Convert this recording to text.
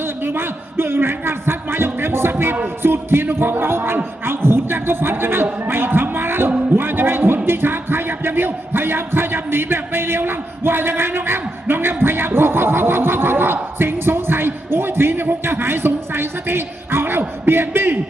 เดินมาด้วยแรงอัดซัดมาอย่างเต็ม speed สุดขีดของความเมามัน เอาขุนกันก็ฟันกันนะไม่ธรรมดาแล้วว่าจะไงขนทิชาขยับอย่างเดียว พยายามขยับหนีแบบไม่เลี้ยวหลังว่ายังไงน้องแอมน้องแอมพยายามขอสิงสงสัยโอ้ยทีนี้คงจะหายสงสัยสักทีเอาแล้วเบียดบี้